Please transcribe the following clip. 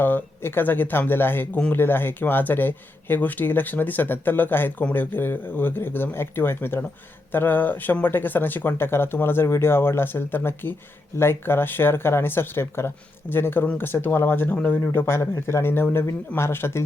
एका जागी थांबलेला आहे, गुंगलेला आहे किंवा आजारी आहे, हे गोष्टी लक्षणं दिसत नाहीत. तल्लक आहेत कोंबडे वगैरे वगैरे, एकदम ॲक्टिव्ह आहेत मित्रांनो. तर 100% सरांशी कॉन्टॅक्ट करा. तुम्हाला जर व्हिडिओ आवडला असेल तर नक्की लाईक करा, शेअर करा आणि सबस्क्राईब करा, जेणेकरून कसं तुम्हाला माझे नवनवीन व्हिडिओ पाहायला मिळतील आणि नवनवीन महाराष्ट्रातील.